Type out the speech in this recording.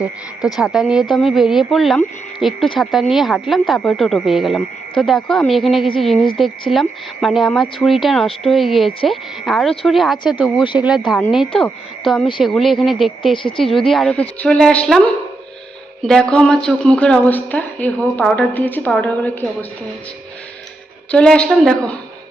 তো ছাতা নিয়ে তো আমি বেরিয়ে পড়লাম, একটু ছাতা নিয়ে হাঁটলাম, তারপরে টোটো পেয়ে গেলাম। তো দেখো আমি এখানে কিছু জিনিস দেখছিলাম, মানে আমার ছুরিটা নষ্ট হয়ে গিয়েছে, আরও ছুরি আছে তবুও সেগুলোর ধার নেই, তো আমি সেগুলো এখানে দেখতে এসেছি। যদি আরও কিছু চলে আসলাম। দেখো আমার চোখ মুখের অবস্থা, এ হো পাউডার দিয়েছি, পাউডারগুলো কী অবস্থা হয়েছে। চলে আসলাম দেখো।